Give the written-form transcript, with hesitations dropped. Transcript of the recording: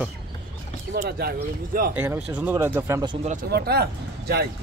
তোমারটা যাই বলে বুঝছো, এখানে বেশি সুন্দর করে ফ্রেমটা সুন্দর আছে। তোমারটা যাই।